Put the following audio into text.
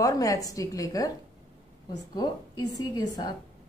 और match stick लेकर उसको इसी के साथ।